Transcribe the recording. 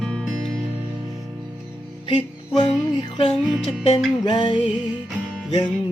ผิดหวังอีกครั้งจะเป็นไร ยัง